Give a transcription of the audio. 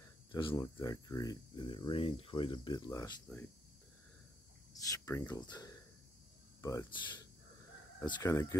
Doesn't look that great. And it rained quite a bit last night. It sprinkled. But that's kind of good.